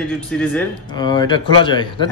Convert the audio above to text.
সিরিজের। এটা খোলা যায়, তাই তো?